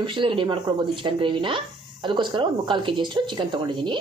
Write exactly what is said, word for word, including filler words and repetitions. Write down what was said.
ನಿಮಿಷದಲ್ಲಿ ರೆಡಿ ಮಾಡ್ಕೊಳ್ಬೋದು ಈ ಚಿಕನ್ ಗ್ರೇವಿನ. ಅದಕ್ಕೋಸ್ಕರ ಒಂದು ಮುಕ್ಕಾಲು ಕೆ ಜಿಯಷ್ಟು ಚಿಕನ್ ತೊಗೊಂಡಿದ್ದೀನಿ.